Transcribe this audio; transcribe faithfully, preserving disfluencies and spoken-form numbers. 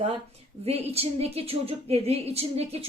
Ve içindeki çocuk dedi. İçindeki